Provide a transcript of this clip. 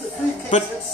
But